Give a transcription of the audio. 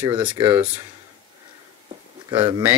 See where this goes. Got a